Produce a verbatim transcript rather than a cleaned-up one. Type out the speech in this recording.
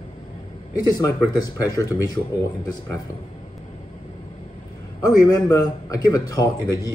It is my greatest pleasure to meet you all in this platform. I remember I gave a talk in the